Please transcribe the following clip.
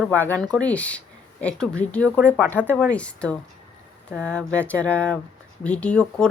বাগান করিস, একটু ভিডিও করে পাঠাতে পারিস তো। তা বেচারা ভিডিও।